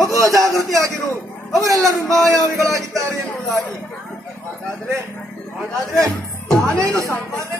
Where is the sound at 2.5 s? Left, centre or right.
Right.